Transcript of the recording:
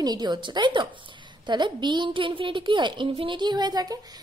Infinity হচ্ছে, তাই তো? তাহলে B into infinity কি হয়? ইনফিনিটি হয়ে থাকে।